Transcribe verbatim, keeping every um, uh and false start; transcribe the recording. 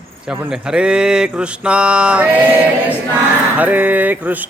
చెప్పండి. హరే కృష్ణ హరే కృష్ణ.